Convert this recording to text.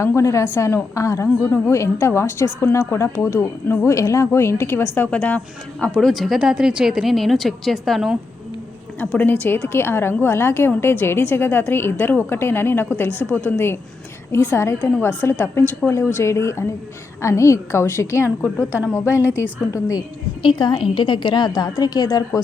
రంగుని రాశాను. ఆ రంగు నువ్వు ఎంత వాష్ చేసుకున్నా కూడా పోదు. నువ్వు ఎలాగో ఇంటికి వస్తావు కదా, అప్పుడు జగదాత్రి చేతిని నేను చెక్ చేస్తాను. అప్పుడు నీ చేతికి ఆ రంగు అలాగే ఉంటే జేడీ జగదాత్రి ఇద్దరు ఒకటేనని నాకు తెలిసిపోతుంది. ఈసారైతే నువ్వు అస్సలు తప్పించుకోలేవు జేడీ అని కౌశికి అనుకుంటూ తన మొబైల్ని తీసుకుంటుంది. ఇక ఇంటి దగ్గర దాత్రి కేదార్ కోసం.